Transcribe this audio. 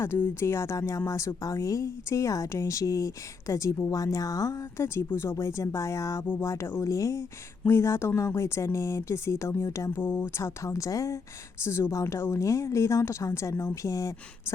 သူကျေးရွာသားများမှစုပေါင်း၍ကျေးရွာအတွင်းရှိသက်ကြီးဘိုးဘွားများအားသက်ကြီးပူဇော်ပွဲကျင်းပရာဘိုးဘွားတဦးလျှင်ငွေသား3000ခွဲကျပ်နှင့်ပစ္စည်း3မျိုးတန်ဖိုး6000ကျပ်စုစုပေါင်းတဦးလျှင်4100ကျပ်နှုန်းဖြင့်။